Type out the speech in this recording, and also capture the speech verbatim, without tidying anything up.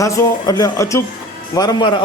ખાશો એટલે અચૂક વારંવાર.